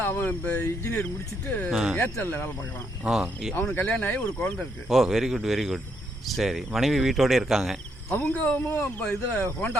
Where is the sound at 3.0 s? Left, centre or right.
Centre.